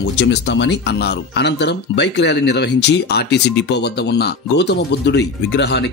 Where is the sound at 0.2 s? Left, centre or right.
Left.